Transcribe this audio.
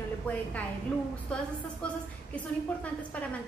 No le puede caer luz, todas estas cosas que son importantes para mantener.